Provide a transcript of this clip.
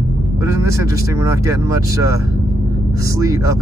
But isn't this interesting? We're not getting much sleet up